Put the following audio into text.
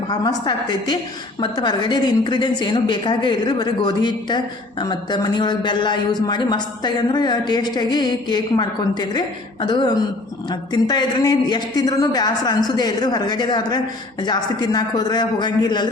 ಭಾಳ ಮಸ್ತ್ ಆಗ್ತೈತಿ. ಮತ್ತು ಹೊರಗಡೆದು ಇಂಗ್ರೀಡಿಯೆಂಟ್ಸ್ ಏನೂ ಬೇಕಾಗೇ ಇಲ್ಲರಿ. ಬರೀ ಗೋಧಿ ಹಿಟ್ಟು ಮತ್ತು ಮನೆಯೊಳಗೆ ಬೆಲ್ಲ ಯೂಸ್ ಮಾಡಿ ಮಸ್ತಾಗಿ ಅಂದ್ರೆ ಟೇಸ್ಟಿಯಾಗಿ ಕೇಕ್ ಮಾಡ್ಕೊತೀನಿ ರೀ. ಅದು ತಿಂತಾ ಇದ್ರೇ ಎಷ್ಟು ತಿಂದ್ರೂ ಬೇಸ್ರ ಅನ್ಸೋದೇ ಇಲ್ಲರಿ. ಹೊರಗಡೆದಾದ್ರೆ ಜಾಸ್ತಿ ತಿನ್ನಕ್ಕೆ ಹೋದ್ರೆ ಹೋಗಂಗಿಲ್ಲ.